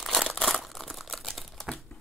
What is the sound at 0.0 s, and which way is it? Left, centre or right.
Crumpling, centre.